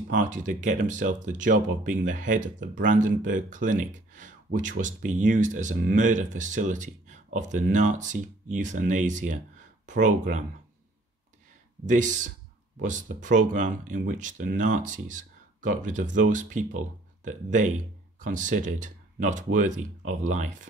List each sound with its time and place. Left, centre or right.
0.1 s speech: right
11.8 s speech: right